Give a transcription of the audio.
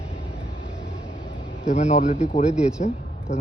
Payment already করে দিয়েছে।